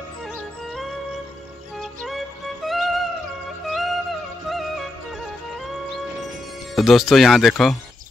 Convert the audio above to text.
तो दोस्तों यहाँ देखो।